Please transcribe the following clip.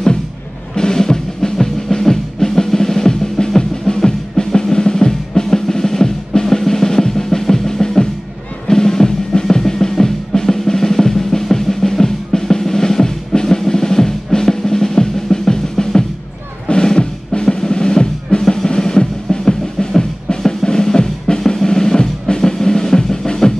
(no speech)